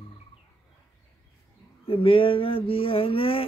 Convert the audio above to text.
মেয়েরা বিয়ে হলে।